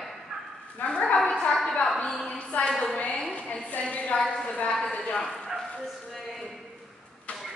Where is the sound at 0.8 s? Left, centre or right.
Left.